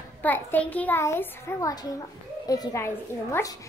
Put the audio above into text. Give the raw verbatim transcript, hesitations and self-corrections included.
But thank you guys for watching, if you guys even watched.